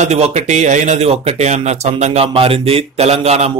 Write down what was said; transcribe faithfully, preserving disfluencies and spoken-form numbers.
అది ఒక్కటి అయినది ఒక్కటే అన్న చందంగా మారింది తెలంగాణ.